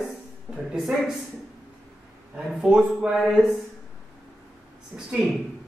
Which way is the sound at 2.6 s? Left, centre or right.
Centre.